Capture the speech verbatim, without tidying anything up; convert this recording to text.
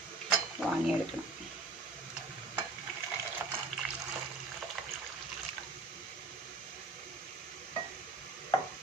വാങ്ങിയെടുക്കണം.